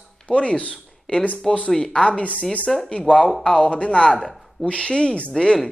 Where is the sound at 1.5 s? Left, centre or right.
Centre.